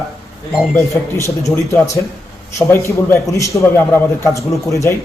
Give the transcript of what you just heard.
মামুন ভাইয়ের ফ্যাক্টরির সাথে জড়িত আছেন, সবাইকে বলবো একনিষ্ঠভাবে আমরা আমাদের কাজগুলো করে যাই।